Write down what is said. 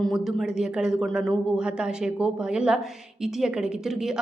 ಮುದ್ದು ಮಡದಿಯ ಕಳೆದುಕೊಂಡ ನೋವು, ಹತಾಶೆ, ಕೋಪ ಎಲ್ಲ ಇತಿಯ ಕಡೆಗೆ ತಿರುಗಿ.